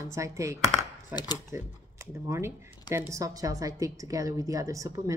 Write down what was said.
I take, so I take them in the morning. Then the softgels I take together with the other supplements.